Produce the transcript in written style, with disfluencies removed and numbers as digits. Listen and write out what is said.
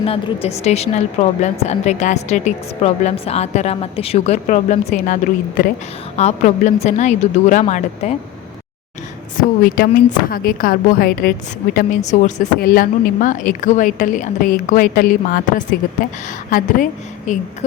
ಏನಾದರೂ gestational problems, ಅಂದರೆ ಗ್ಯಾಸ್ಟ್ರೈಟಿಕ್ಸ್ problems ಆ ಥರ, ಮತ್ತು ಶುಗರ್ ಪ್ರಾಬ್ಲಮ್ಸ್ ಏನಾದರೂ ಇದ್ದರೆ ಆ ಪ್ರಾಬ್ಲಮ್ಸನ್ನು ಇದು ದೂರ ಮಾಡುತ್ತೆ. ಸೊ ವಿಟಮಿನ್ಸ್ ಹಾಗೆ carbohydrates, vitamin sources ಎಲ್ಲನೂ ನಿಮ್ಮ ಎಗ್ ವೈಟಲ್ಲಿ, ಅಂದರೆ ಎಗ್ ವೈಟಲ್ಲಿ ಮಾತ್ರ ಸಿಗುತ್ತೆ. ಆದರೆ ಎಗ್.